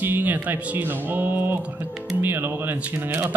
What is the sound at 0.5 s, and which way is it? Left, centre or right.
Speech, right.